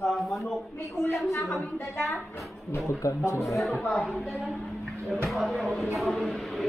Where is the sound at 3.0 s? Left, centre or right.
Left.